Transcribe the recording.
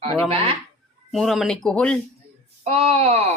Oh, di ba? Mura man ni kuhol. Oh.